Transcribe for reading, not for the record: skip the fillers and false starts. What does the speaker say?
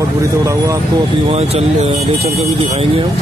बुरी तरह उड़ा हुआ, आपको अभी वहाँ ले चल के भी दिखाएंगे हम।